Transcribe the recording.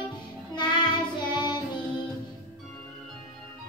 Na ziemi.